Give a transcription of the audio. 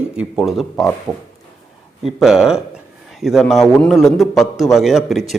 இப்பொழுது பார்ப்போம். இப்போ இதை நான் 1லேருந்து 10 வகையாக பிரிச்சிருக்கேன்.